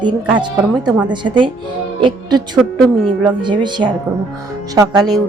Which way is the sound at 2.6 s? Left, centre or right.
Centre.